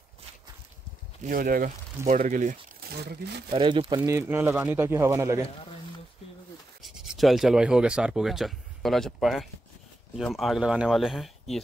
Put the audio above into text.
ये हो जाएगा बॉर्डर के लिए। बॉर्डर के लिए? अरे जो पन्नी ना लगानी ताकि हवा ना लगे। चल चल भाई, हो गया, शार्प हो गया। चल वाला झप्पा है जो हम आग लगाने वाले हैं। ये।